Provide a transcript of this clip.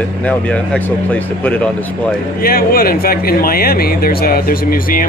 And that would be an excellent place to put it on display. Yeah, it would. In fact, in Miami, there's a museum.